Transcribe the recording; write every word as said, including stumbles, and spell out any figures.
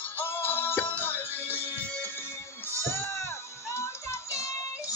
On Eileen.